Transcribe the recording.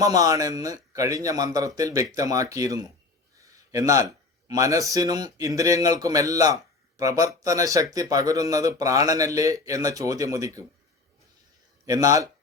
ബ്രഹ്മമാണെന്ന് കഴിഞ്ഞ മന്ത്രത്തിൽ വ്യക്തമാക്കിയിരുന്നു. എന്നാൽ മനസ്സിനും ഇന്ദ്രിയങ്ങൾക്കുമെല്ലാം പ്രവർത്തന ശക്തി പകരുന്നത് പ്രാണനല്ലേ എന്ന ചോദ്യമുദിക്കും. എന്നാൽ